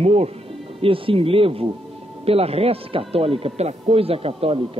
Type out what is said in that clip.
Amor, esse enlevo pela res católica, pela coisa católica.